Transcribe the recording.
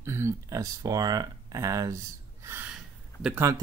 As far as the content.